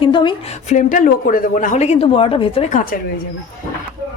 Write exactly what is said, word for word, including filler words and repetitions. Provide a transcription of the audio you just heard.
কিন্তু আমি ফ্লেমটা লো করে দেবো, না হলে কিন্তু বড়াটা ভেতরে কাঁচা রয়ে যাবে।